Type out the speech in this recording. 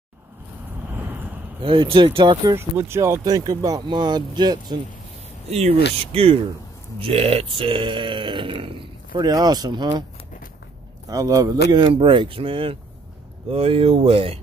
Hey TikTokers, what y'all think about my Jetson Eera scooter? Jetson. Pretty awesome, huh? I love it. Look at them brakes, man. Blow you away.